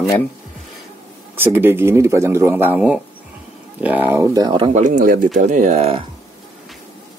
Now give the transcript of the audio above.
Segede gini dipajang di ruang tamu, ya udah, orang paling ngelihat detailnya ya.